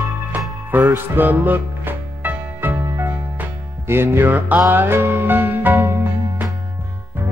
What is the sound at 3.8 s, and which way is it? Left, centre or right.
Music, right.